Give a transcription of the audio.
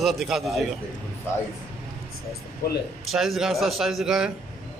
दिखा दीजिएगा। साइज दिखाएं सर, साइज दिखाएं।